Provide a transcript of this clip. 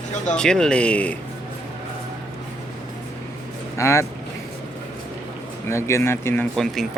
Chili. At lagyan natin ng konting